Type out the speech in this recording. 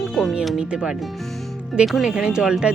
কমিয়েও নিতে পারেন। দেখুন এখানে জলটা।